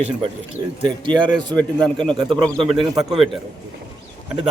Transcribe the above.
Budget TRS పెట్టిన దానికన్నా గత ప్రభుత్వం పెట్టిన దానికన్నా తక్కువ పెట్టారు. అంటే.